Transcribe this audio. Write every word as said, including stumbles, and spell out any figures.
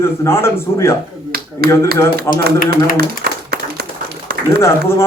நாடன் சூர்யா இங்கே வந்திருக்கிறார். வாங்க, வந்துருங்க மேடம். மிகுந்த அற்புதமான.